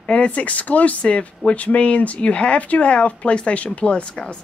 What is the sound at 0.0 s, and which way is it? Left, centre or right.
A woman's voice, left.